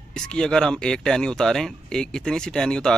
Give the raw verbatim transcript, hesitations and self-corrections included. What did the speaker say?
इसकी अगर हम एक टहनी उतारें, एक इतनी सी टहनी उतार।